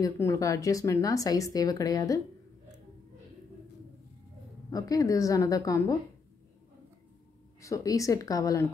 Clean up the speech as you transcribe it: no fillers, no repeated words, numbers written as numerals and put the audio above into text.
உங்களுக்கு அட்ஜஸ்ட்மெண்ட் தான், சைస్ தேவை கிடையாது. Okay, this is another combo. So ఈ సెట్ కావాలనుకో.